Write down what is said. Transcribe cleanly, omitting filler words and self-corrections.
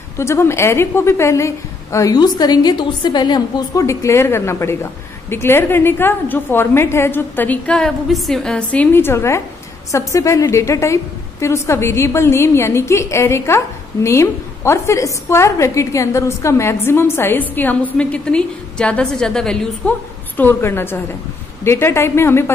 तो जब हम एरे को भी पहले यूज करेंगे तो उससे पहले हमको उसको डिक्लेयर करना पड़ेगा। डिक्लेयर करने का जो फॉर्मेट है, जो तरीका है, वो भी सेम ही चल रहा है। सबसे पहले डेटा टाइप, फिर उसका वेरिएबल नेम यानी कि एरे का नेम, और फिर स्क्वायर ब्रैकेट के अंदर उसका मैक्सिमम साइज कि हम उसमें कितनी ज्यादा से ज्यादा वैल्यूज को स्टोर करना चाह रहे हैं। डेटा टाइप में हमें